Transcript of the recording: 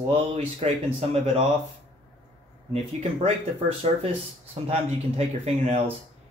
Slowly scraping some of it off. And if you can break the first surface, sometimes you can take your fingernails